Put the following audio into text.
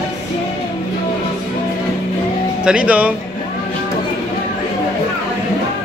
Chanito.